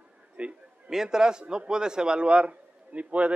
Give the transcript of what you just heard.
¿Sí? Mientras no puedes evaluar ni puedes.